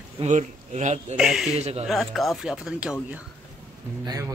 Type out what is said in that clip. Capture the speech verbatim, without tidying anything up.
वो रात रात की वजह से रात का आप पता नहीं क्या हो गया।